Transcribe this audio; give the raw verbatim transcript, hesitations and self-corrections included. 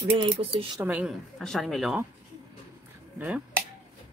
Vem aí vocês também acharem melhor, né?